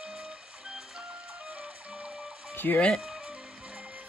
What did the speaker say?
Hear it?